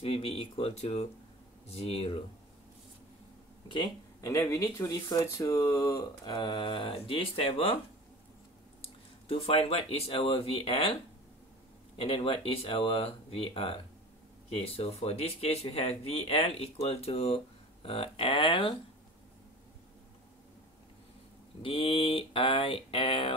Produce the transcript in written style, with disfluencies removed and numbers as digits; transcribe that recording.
Will be equal to 0. Okay, and then we need to refer to this table to find what is our VL and then what is our VR. Okay, so for this case we have VL equal to L D I L.